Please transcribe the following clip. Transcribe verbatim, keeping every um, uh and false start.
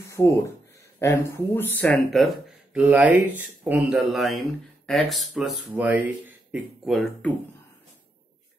four and whose center lies on the line x plus y equal to.